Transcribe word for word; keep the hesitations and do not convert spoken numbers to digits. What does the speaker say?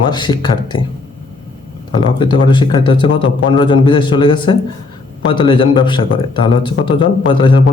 তোমার শিক্ষার্থী। তাহলে অকৃতকার্য শিক্ষার্থী হচ্ছে কত? পনেরো জন বিদেশ চলে গেছে, পঁয়তাল্লিশ জন ব্যবসা করে, তাহলে হচ্ছে কতজন? পঁয়তাল্লিশ আর।